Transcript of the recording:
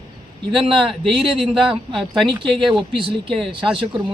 ಇದನ್ನು ಧೈರ್ಯದಿಂದ ತನಿಖೆಗೆ ಒಪ್ಪಿಸಲಿಕ್ಕೆ ಶಾಸಕರು.